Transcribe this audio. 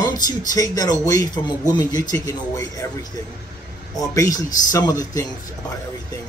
Once you take that away from a woman, you're taking away everything, or basically some of the things about everything.